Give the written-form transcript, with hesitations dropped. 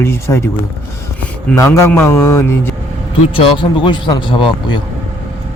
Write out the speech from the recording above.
24일이고요. 난강망은 이제 두 척 350상자 잡아왔고요.